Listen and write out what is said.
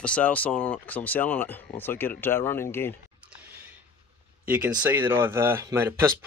For sale sign on it because I'm selling it once I get it running again. You can see that I've made a piss